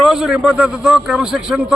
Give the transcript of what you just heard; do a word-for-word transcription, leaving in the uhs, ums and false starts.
రోజు నిబద్ధతతో, క్రమశిక్షణతో.